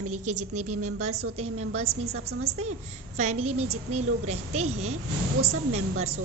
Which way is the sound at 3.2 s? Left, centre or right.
Right.